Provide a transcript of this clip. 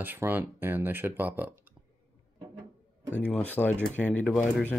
Front, and they should pop up. Then you want to slide your candy dividers in.